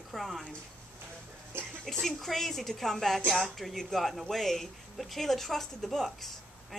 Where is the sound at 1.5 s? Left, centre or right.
Right.